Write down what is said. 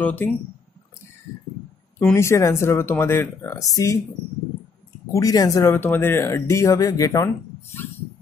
Clothing. 19-এর answer হবে তোমাদের C. 20-র answer হবে তোমাদের ডি হবে, গেট অন।